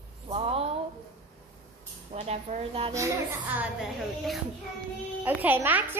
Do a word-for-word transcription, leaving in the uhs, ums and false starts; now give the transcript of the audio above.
Fall, whatever that is. Uh, Okay, Max.